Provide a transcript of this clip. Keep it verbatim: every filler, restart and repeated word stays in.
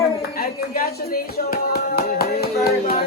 And congratulations!